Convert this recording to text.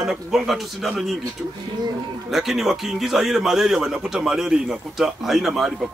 Wanakugonga tu sindano nyingi tu, lakini wakiingiza ile malaria wanakuta malaria inakuta haina mahali pa.